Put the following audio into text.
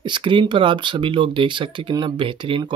Screen पर आप सभी लोग देख सकते हैं कितना बेहतरीन।